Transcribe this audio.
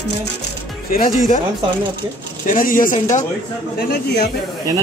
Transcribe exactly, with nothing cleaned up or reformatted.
सेना जी इधर, मैम सामने आपके। सेना जी ये सेंटर। सेना जी यहाँ पे।